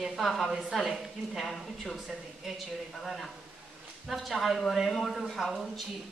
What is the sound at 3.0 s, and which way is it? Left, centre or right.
A woman's voice, centre.